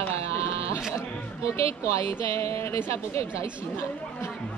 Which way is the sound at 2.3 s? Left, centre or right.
Left.